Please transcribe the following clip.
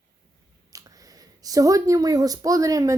Сьогодні мої господарі.